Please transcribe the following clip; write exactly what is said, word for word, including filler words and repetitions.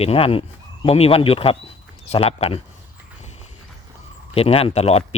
เป็นงานบ่มีวันหยุดครับ สลับกัน เฮ็ดงานตลอดปี